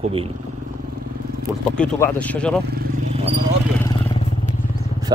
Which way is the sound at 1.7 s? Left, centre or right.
Centre.